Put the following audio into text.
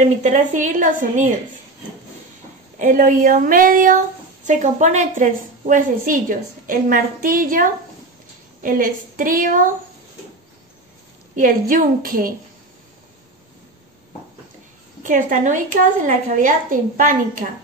Permite recibir los sonidos. El oído medio se compone de tres huesecillos: el martillo, el estribo y el yunque, que están ubicados en la cavidad timpánica.